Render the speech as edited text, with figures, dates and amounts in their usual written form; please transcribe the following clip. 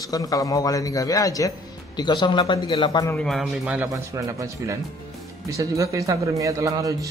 Diskon kalau mau kalian tinggal WA aja di 083865658989. Bisa juga ke Instagramnya @elangaroji.